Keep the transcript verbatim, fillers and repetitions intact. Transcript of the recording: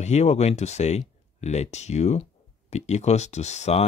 Here we're going to say let u be equals to sine.